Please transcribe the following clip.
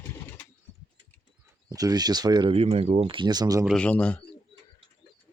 Oczywiście swoje robimy, gołąbki nie są zamrożone.